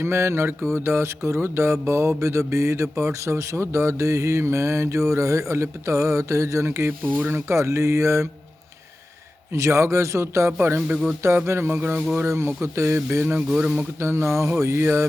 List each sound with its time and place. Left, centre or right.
0.0 s mantra: right
9.5 s a man's voice: right
10.6 s speech: right
10.8 s speech: centre
11.4 s speech: right
12.2 s mantra: right